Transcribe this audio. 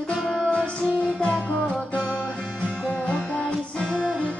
ごしたこと後悔する。